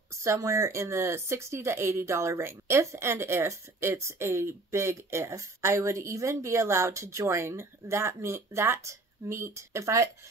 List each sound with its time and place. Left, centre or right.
0.2 s speech: right